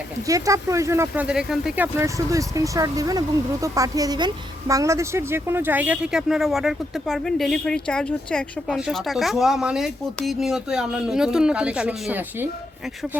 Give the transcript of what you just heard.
যেটা প্রয়োজন আপনাদের এখান থেকে আপনারা শুধু স্ক্রিনশট দিবেন এবং দ্রুত পাঠিয়ে দিবেন। বাংলাদেশের যে কোনো জায়গা থেকে আপনারা অর্ডার করতে পারবেন। ডেলিভারি চার্জ হচ্ছে 150 টাকা। ছোঁয়া মানে প্রতিনিয়তই আমরা নতুন নতুন নতুন কালেকশন নিয়ে আসি। 150।